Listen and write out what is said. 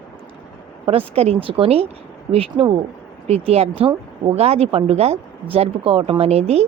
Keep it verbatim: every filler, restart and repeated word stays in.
పురస్కరించుకొని విష్ణువు ప్రీత్యర్థం ఉగాది పండుగ జరుపుకోవటం అనేది.